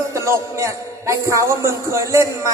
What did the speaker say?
ตลกเนี่ย ได้ข่าวว่ามึงเคยเล่นมา